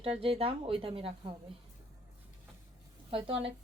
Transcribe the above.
এটার যে দাম ওই দামে রাখা হবে। হয়তো অনেক।